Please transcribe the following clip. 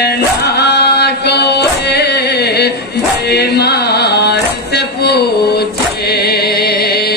ना कोई बीमार से पूछे।